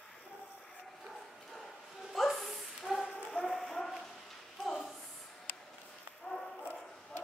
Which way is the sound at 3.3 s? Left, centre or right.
Centre.